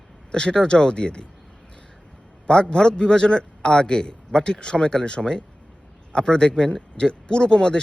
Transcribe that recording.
তো সেটার জবাব দিয়ে দিই। পাক ভারত বিভাজনের আগে বা ঠিক সময়কালীন সময়ে আপনারা দেখবেন যে পুরো উপমহাদেশ।